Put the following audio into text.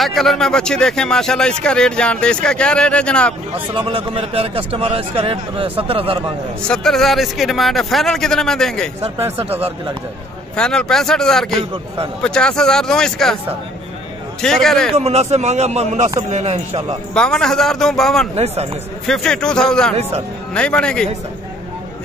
Colour में बच्ची देखें माशाल्लाह, इसका रेट जानते हैं। इसका क्या रेट है जनाब? अस्सलाम वालेकुम मेरे प्यारे कस्टमर, इसका रेट 70,000 मांग रहे हैं। 70,000 इसकी डिमांड है। फाइनल कितने में देंगे? सर 65,000 की लग जाएगी। फाइनल 65,000 की? 50,000 दूं इसका? ठीक है रेट। मुनासिब मांगा, मुनासिब लेना है इंशाल्लाह। 52,000 दूं? 52? नहीं सर, नहीं। 52,000 नहीं सर, नहीं बनेगी? नहीं सर।